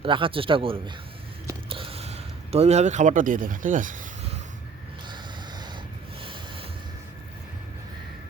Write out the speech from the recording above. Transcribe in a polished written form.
রাখার চেষ্টা করবে। তো এইভাবে খাবারটা দিয়ে দেবে, ঠিক আছে।